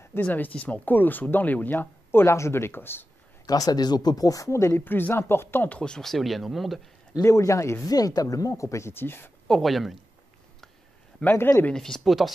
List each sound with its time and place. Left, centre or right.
0.2 s speech: centre
3.4 s speech: left
4.8 s speech: left
5.8 s speech: centre
7.2 s speech: left
7.9 s speech: left
9.5 s speech: centre
11.2 s speech: left
11.7 s speech: centre